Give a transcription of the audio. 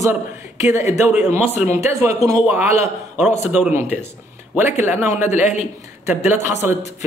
كده الدوري المصري الممتاز ويكون هو على راس الدوري الممتاز. ولكن لأنه النادي الأهلي تبديلات حصلت في.